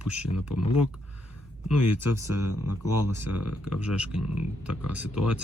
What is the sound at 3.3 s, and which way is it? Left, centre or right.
Speech, left.